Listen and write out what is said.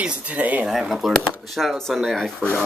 Busy today, and I haven't uploaded a Shoutout Sunday. I forgot.